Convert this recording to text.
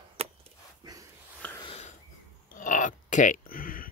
Okay.